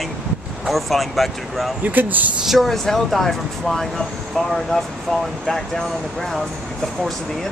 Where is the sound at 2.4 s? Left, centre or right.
Centre.